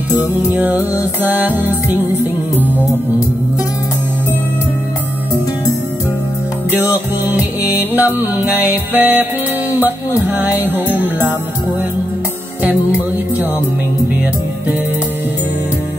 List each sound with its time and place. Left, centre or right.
0.1 s music: right
6.7 s music: right
12.6 s music: right